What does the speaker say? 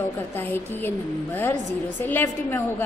करता है कि ये नंबर 0 से लेफ्ट में होगा।